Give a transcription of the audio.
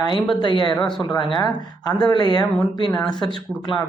55,000 ரூபா சொல்கிறாங்க. அந்த விலையை முன்பின் அனுசரித்து கொடுக்கலாம்.